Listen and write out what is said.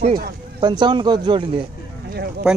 55 को जोडली.